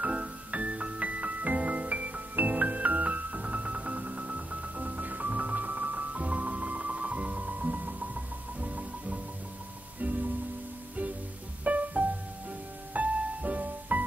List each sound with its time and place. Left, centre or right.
0.0 s music: right
11.6 s music: right